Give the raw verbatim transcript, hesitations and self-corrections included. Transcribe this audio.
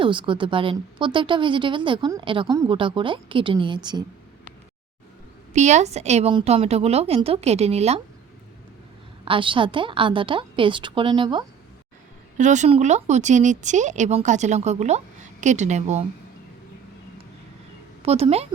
Use করতে পারেন। প্রত্যেকটা ভেজিটেবল দেখুন এরকম গোটা করে কেটে নিয়েছি। পেঁয়াজ এবং টমেটোগুলোও কিন্তু কেটে নিলাম, আর সাথে আদাটা পেস্ট করে নেব। রসুনগুলো কুচিয়ে নিচ্ছি এবং কাঁচা লঙ্কাগুলো কেটে নেব। প্রথমে।